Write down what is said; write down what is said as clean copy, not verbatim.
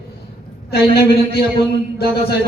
ताईंना विनंती, आपण दादासाहेब.